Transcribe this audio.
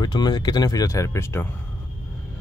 तुम में से कितने फिजियोथेरेपिस्ट हो?